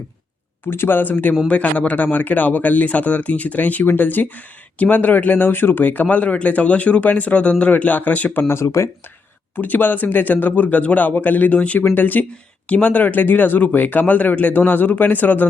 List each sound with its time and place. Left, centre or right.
0.7 s a man's voice: left
8.3 s speech: left
8.5 s speech: left
9.6 s a man's voice: left